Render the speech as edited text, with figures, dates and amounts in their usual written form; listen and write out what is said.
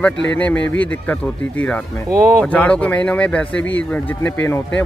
लेने में भी दिक्कत होती थी रात में, और जाड़ों के महीनों में वैसे भी जितने पेन होते हैं।